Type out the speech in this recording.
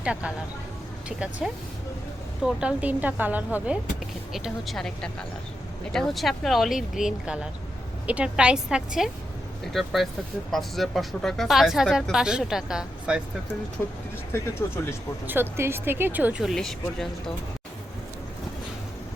একটা কালার, ঠিক আছে, টোটাল তিনটা কালার হবে। দেখেন, এটা হচ্ছে আরেকটা কালার, এটা হচ্ছে আপনার olive green colour. এটার প্রাইস থাকছে? এটার প্রাইস থাকছে 5500 টাকা। 5500 টাকা। সাইজ থাকছে 36 থেকে 44 পর্যন্ত। 36 থেকে 44 পর্যন্ত।